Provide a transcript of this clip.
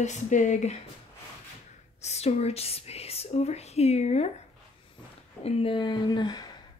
This big storage space over here. And then